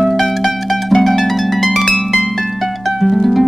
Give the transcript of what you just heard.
(no speech)